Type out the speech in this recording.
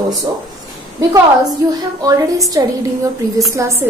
Also, because you have already studied in your previous classes.